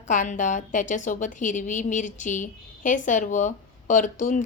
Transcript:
कांदा, त्याच्यासोबत हिरवी मिरची हे सर्व परतून.